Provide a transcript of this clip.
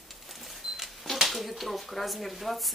Куртка-ветровка, размер